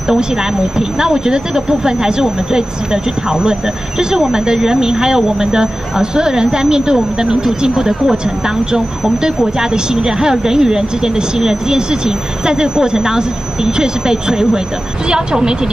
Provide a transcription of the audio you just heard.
东西来抹平。那我觉得这个部分才是我们最值得去讨论的，就是我们的人民还有我们的所有人在面对我们的民主进步的过程当中，我们对国家的信任，还有人与人之间的信任，这件事情在这个过程当中是的确是被摧毁的。就是要求媒体。